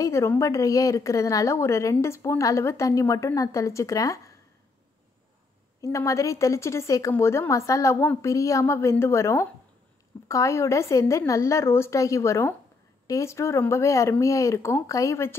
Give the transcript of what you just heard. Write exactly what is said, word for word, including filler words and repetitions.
இது ரொம்ப ட்ரையாக இருக்கிறதுனால ஒரு ரெண்டு ஸ்பூன் அளவு தண்ணி மட்டும் நான் தெளிச்சுக்கிறேன். இந்த மாதிரி தெளிச்சிட்டு சேர்க்கும்போது மசாலாவும் பிரியாமல் வெந்து வரும். காயோட சேர்ந்து நல்லா ரோஸ்டாகி வரும். டேஸ்ட்டும் ரொம்பவே அருமையாக இருக்கும். கை வச்சு